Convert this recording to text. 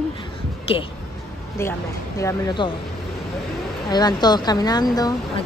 ¿Qué? Díganme, díganmelo todo. Ahí van todos caminando.